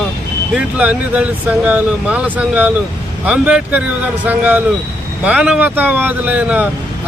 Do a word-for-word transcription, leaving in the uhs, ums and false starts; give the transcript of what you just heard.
దీంట్లో అన్ని దళిత సంఘాలు, మాల సంఘాలు, అంబేద్కర్ యువజన సంఘాలు, మానవతావాదులైన.